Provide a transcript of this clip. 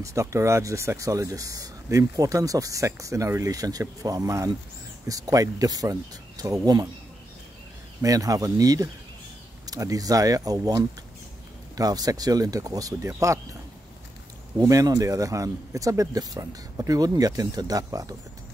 It's Dr. Raj, the sexologist. The importance of sex in a relationship for a man is quite different to a woman. Men have a need, a desire, a want to have sexual intercourse with their partner. Women, on the other hand, it's a bit different, but we wouldn't get into that part of it.